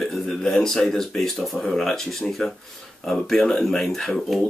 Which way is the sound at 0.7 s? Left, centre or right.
Centre.